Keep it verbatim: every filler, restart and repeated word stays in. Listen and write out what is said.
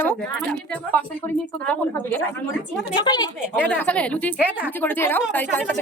Parcel করে নিয়ে কখন খাবে? সকালে লুচি লুচি করেছে এরাও, তাই তাদের সাথে।